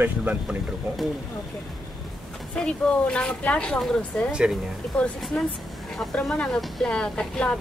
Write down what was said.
Special branch பண்ணிட்டு இருக்கோம். Okay sir, இப்போ நாங்கள் பிளாட் வாங்குறோம் சார். சரிங்க. இப்போ ஒரு 6 மந்த்ஸ் அப்புறமா நாங்கள் கட்டலாம்.